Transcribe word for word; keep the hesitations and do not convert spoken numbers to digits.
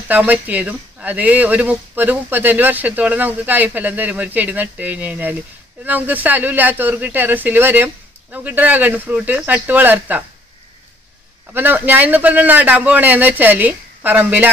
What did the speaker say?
വളർത്താൻ പറ്റിയതും. അത് ഒരു മുപ്പത് മുപ്പത്തഞ്ച് വർഷത്തോളം നമുക്ക് കായ്ഫലം തരും ഒരു ചെടി നട്ട് കഴിഞ്ഞ് കഴിഞ്ഞാൽ. നമുക്ക് സ്ഥലമില്ലാത്തവർക്ക് ടെറസിൽ വരെ നമുക്ക് ഡ്രാഗൺ ഫ്രൂട്ട് നട്ട് വളർത്താം. അപ്പൊ ഞാൻ ഇന്നിപ്പോ നടാൻ പോണേന്ന് വെച്ചാല് പറമ്പിലാണ്.